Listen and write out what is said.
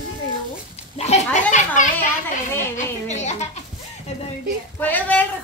Ándale, ve, ándale, ve, ve, ve. Puedes ver el.